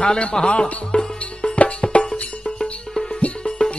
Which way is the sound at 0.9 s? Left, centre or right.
Left.